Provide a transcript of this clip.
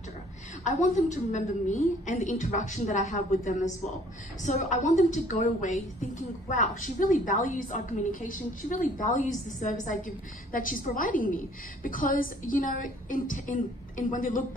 I want them to remember me and the interaction that I have with them as well. So I want them to go away thinking, wow, she really values our communication. She really values the service I give that she's providing me. Because, you know, in when they look